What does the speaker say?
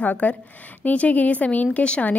उठाकर नीचे गिरी ज़मीन के शाने।